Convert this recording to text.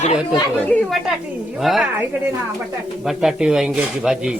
इकडे होतो तो. ही बटाटी ही हा? बघा, इकडे ना बटाटी. बटाटे वांग्याची भाजी.